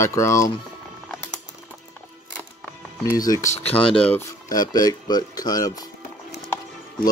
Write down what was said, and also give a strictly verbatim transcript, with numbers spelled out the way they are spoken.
Background music's kind of epic, but kind of